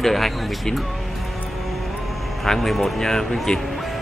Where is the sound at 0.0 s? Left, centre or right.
Centre.